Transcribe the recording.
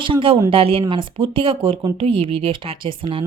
సంతోషంగా ఉండాలి అని మనస్ఫూర్తిగా కోరుకుంటూ ఈ వీడియో స్టార్ట్ చేస్తున్నాను.